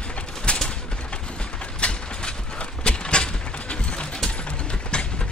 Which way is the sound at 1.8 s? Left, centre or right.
Left.